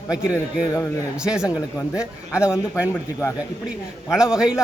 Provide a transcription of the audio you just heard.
வைக்கிறதுக்கு விசேஷங்களுக்கு வந்து அதை வந்து பயன்படுத்திக்குவாங்க. இப்படி பல வகையில்.